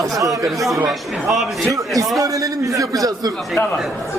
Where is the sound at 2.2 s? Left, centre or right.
Right.